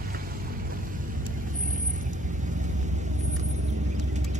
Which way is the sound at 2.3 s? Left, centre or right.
Centre.